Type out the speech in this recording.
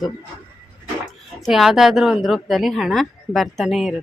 So ಯಾವುದಾದ್ರೂ ಒಂದು ರೂಪದಲ್ಲಿ ಹಣ ಬರ್ತಾನೆ ಇರುತ್ತೆ.